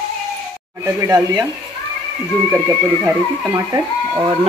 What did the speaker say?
टमाटर भी डाल दिया, जूम करके आपको दिखा रही थी टमाटर। और।